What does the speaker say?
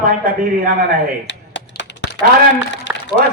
पाणी कधी बी येणार नाही। कारण।